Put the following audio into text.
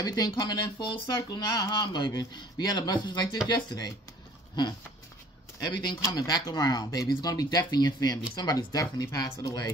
Everything coming in full circle now, huh, baby? We had a message like this yesterday. Huh. Everything coming back around, baby. It's going to be death in your family. Somebody's definitely passing away.